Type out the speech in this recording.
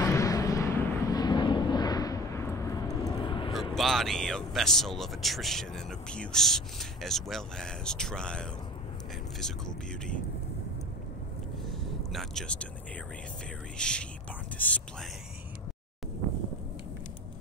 Her body a vessel of attrition and abuse, as well as trial and physical beauty. Not just an airy-fairy sheep on display.